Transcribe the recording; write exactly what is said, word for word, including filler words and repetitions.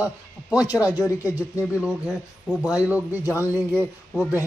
पुंछ राजौरी के जितने भी लोग हैं, वो भाई लोग भी जान लेंगे, वो बहन।